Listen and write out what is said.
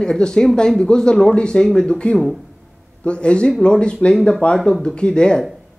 At the same time, because the Lord is saying मैं दुखी हूँ, तो as if Lord is playing the part of dukhi there.